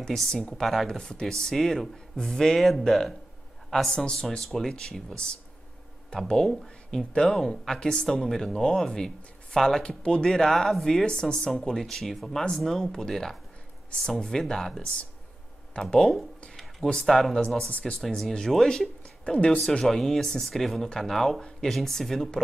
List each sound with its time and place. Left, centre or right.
0.1 s speech: centre
0.8 s speech: centre
7.1 s speech: centre
11.5 s speech: centre
17.6 s speech: left
18.0 s speech: centre
19.9 s speech: centre
21.4 s speech: centre